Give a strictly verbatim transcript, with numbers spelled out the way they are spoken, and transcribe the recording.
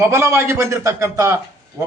ಪ್ರಬಲವಾಗಿ ಬಂದಿರತಕ್ಕಂಥ.